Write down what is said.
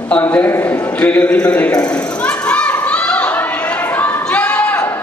On deck, Gregory Manegas.